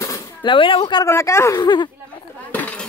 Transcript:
La voy a ir a buscar con la cara.